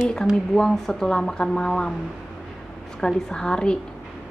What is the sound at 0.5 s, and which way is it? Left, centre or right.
Speech, centre.